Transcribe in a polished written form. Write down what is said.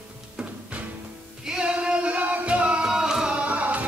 Tiene la cara.